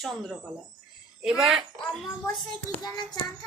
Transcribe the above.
চন্দ্রকলা। এবার অমাবস্যায় কি যেন চাঁদ।